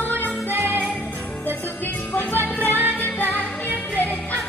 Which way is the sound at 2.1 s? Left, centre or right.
Left.